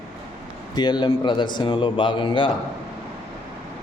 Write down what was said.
TLM ప్రదర్శనలో భాగంగా.